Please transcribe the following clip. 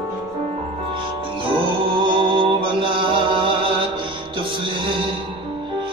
An overnight affair.